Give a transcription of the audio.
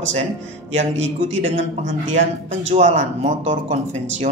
yang diikuti dengan penghentian penjualan motor konvensional.